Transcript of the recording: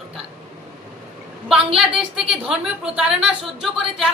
সরকার। বাংলাদেশ থেকে ধর্মীয় প্রতারণা সহ্য করে।